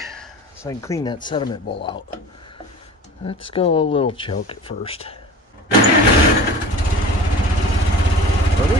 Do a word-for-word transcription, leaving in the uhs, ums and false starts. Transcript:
So I can clean that sediment bowl out. Let's go a little choke at first. But we